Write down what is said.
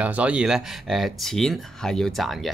所以咧錢係要賺嘅。